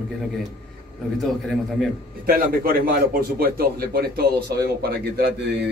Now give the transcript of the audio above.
Porque es lo que todos queremos también. Está en las mejores manos, por supuesto, le pones todo, sabemos, para que trate de